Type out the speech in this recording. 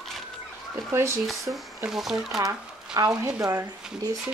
Depois disso, eu vou cortar ao redor desse